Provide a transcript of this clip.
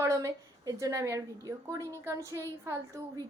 গরমে, এর জন্য আমি আর ভিডিও করিনি, কারণ সেই ফালতু ভিডিও।